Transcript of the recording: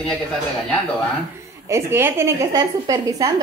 Tenía que estar regañando, ¿ah? Es que ella tiene que estar supervisando.